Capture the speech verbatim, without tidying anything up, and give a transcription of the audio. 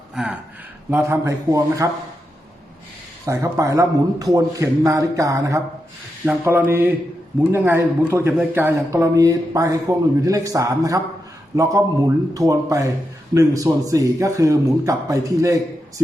อ่าเราทำไขควงนะครับ ใส่เข้าไปแล้วหมุนทวนเข็มนาฬิกานะครับ อย่างกรณีหมุนยังไงหมุนทวนเข็มนาฬิกา อย่างกรณีปลายไขควงอยู่ที่เลขสามนะครับเราก็หมุนทวนไปหนึ่งส่วนสี่ก็คือหมุนกลับไปที่เลข